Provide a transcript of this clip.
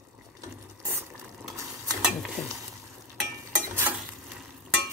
Okay.